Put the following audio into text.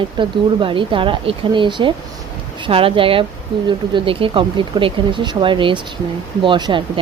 অনেকটা দূর বাড়ি, তারা এখানে এসে সারা জায়গায় পুজো টুজো দেখে কমপ্লিট করে এখানে এসে সবাই রেস্ট নেয়, বসে আর কি।